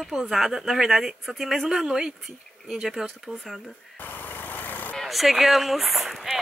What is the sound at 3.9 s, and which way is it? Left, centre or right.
Vehicle, left.